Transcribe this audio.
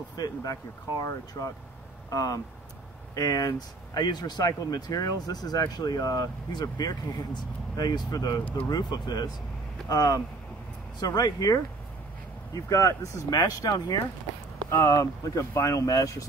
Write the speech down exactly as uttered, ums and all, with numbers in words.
Fit in the back of your car or truck. Um, and I use recycled materials. This is actually, uh, these are beer cans that I use for the, the roof of this. Um, so right here, you've got, this is mesh down here, um, like a vinyl mesh or something.